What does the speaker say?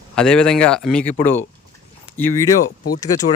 అదేవిధంగా మీకు ఇప్పుడు ఈ వీడియో పూర్తిగా చూడండి.